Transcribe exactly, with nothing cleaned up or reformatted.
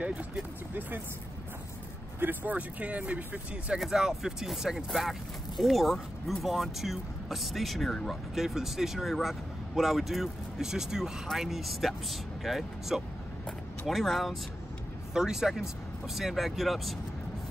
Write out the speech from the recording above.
Okay, just getting some distance. Get as far as you can, maybe fifteen seconds out, fifteen seconds back, or move on to a stationary ruck, okay? For the stationary ruck, what I would do is just do high knee steps, okay? So twenty rounds, thirty seconds of sandbag get-ups,